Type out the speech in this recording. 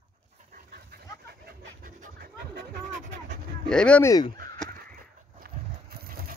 E aí, meu amigo?